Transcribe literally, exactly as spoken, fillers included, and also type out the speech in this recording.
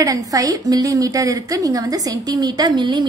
And five millimetre இருக்கு. நீங்க வந்து சென்டிமீட்டர், மில்லி.